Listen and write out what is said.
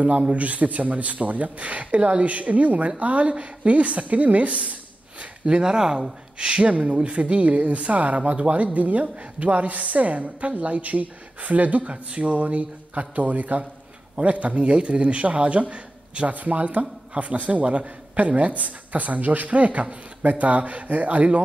Nagħmlu l-ġustizzja mal-istorja, il għaliex Newman qal li issa kien imiss li naraw x'jemmnu l-fidili Insara madwar id-dinja dwar is-sehem tal-lajċi fl-edukazzjoni Kattolika. Hawnhekk ta' min jgħid li din ix-xi ħaġa ġrat f'Malta ħafna snin wara permezz ta' San Ġorġ Preca, meta qalilhom.